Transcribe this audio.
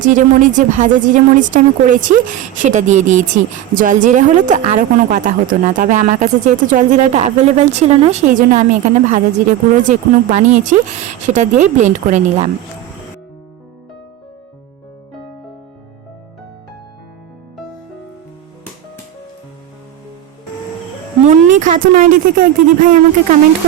জিরে মরিচ, যে ভাজা জিরে মরিচটা আমি করেছি সেটা দিয়ে দিয়েছি। জলজিরা হলে তো আরও কোনো কথা হতো না, তবে আমার কাছে যেহেতু জলজিরাটা অ্যাভেলেবেল ছিল না, সেই জন্য আমি এখানে ভাজা জিরে গুঁড়ো যে কোনো বানিয়েছি সেটা দিয়েই ব্লেন্ড করে নিলাম। মুন্নি খাতুন আইডি থেকে এক দিদিভাই আমাকে কমেন্ট।